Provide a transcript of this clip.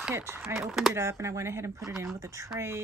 Kit, I opened it up and I went ahead and put it in with a tray.